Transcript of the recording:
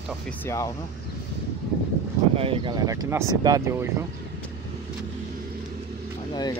Oficial, viu? Olha aí, galera, aqui na cidade hoje, viu? Olha aí,